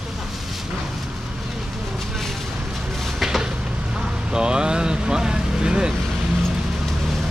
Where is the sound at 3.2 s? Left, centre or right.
Centre.